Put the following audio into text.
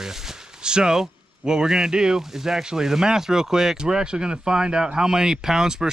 So what we're gonna do is actually the math real quick. We're actually gonna find out how many pounds per